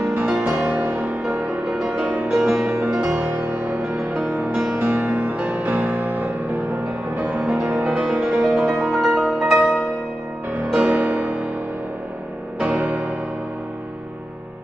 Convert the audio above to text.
(no speech)